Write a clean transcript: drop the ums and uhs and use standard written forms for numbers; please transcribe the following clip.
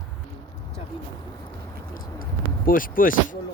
Push, push.